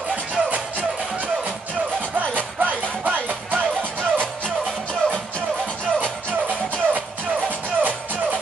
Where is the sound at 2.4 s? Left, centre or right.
Right.